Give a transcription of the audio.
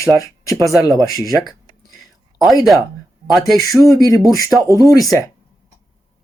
Ki pazarla başlayacak. Ayda ateşi bir burçta olur ise.